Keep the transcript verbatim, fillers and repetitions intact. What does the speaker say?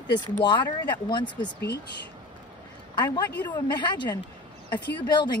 This water that once was beach, I want you to imagine a few buildings.